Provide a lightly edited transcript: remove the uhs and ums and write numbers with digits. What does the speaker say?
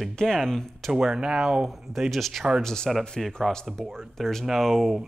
Again, to where now they just charge the setup fee across the board. There's no